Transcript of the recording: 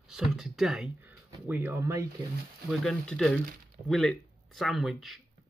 So today we're going to do Willet sandwich.